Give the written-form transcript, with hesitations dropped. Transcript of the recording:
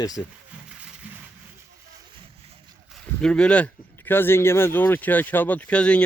Versin. Dur böyle Tükaz yengeme doğru çalba Tükaz yenge.